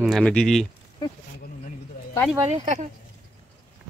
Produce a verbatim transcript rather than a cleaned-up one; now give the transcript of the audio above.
हाम्रो दिदी। पानी पऱ्यो।